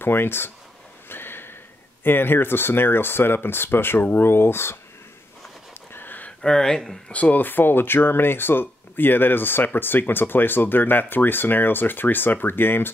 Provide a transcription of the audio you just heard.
Points. And here's the scenario setup and special rules. Alright, so the Fall of Germany. So yeah, that is a separate sequence of play. So they're not three scenarios, they're three separate games.